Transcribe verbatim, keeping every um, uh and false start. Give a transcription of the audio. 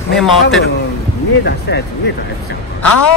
目回ってる。目出したやつ、植えたやつじゃん。あ。